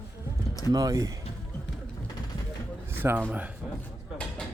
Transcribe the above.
No i same.